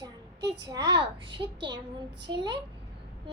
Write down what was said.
জানতে চাও সে কেমন ছেলে?